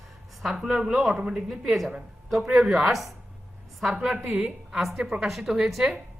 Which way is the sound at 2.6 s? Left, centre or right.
Centre.